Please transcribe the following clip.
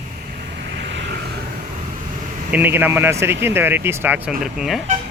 இன்றைக்கி நம்ம நர்சரிக்கு இந்த வெரைட்டி ஸ்டாக்ஸ் வந்திருக்குங்க.